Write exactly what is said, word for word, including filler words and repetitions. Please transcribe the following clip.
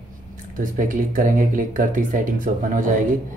तो इस पर क्लिक करेंगे, क्लिक करते ही सेटिंग्स ओपन हो जाएगी।